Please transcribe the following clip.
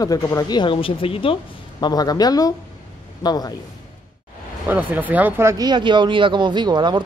La tuerca por aquí, es algo muy sencillito. Vamos a cambiarlo, vamos a ello. Bueno, si nos fijamos por aquí, aquí va unida, como os digo, a la.